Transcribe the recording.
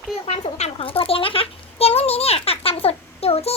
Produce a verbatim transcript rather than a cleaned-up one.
คือความสูงต่ำของตัวเตียงนะคะ เตียงรุ่นนี้เนี่ยปรับต่ำสุดอยู่ที่